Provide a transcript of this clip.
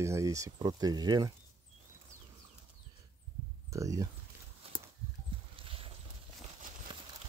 Aí se proteger, né? Tá aí.